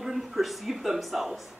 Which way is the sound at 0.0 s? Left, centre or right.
Centre.